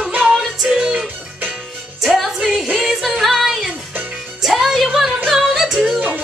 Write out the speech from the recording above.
Morning too. Tells me he's been lying. Tell you what I'm gonna do.